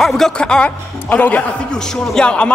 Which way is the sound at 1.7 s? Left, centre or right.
Centre.